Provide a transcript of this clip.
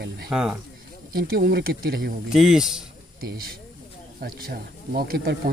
हाँ। इनकी उम्र कितनी रही होगी? 30। 30। अच्छा, मौके पर।